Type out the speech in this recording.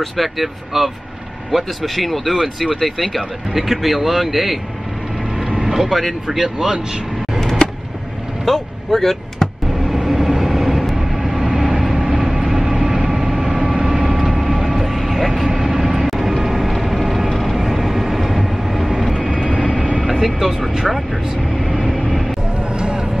Perspective of what this machine will do and see what they think of it. It could be a long day. I hope I didn't forget lunch. Oh, we're good. What the heck? I think those were tractors.